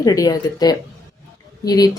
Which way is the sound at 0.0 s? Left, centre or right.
Centre.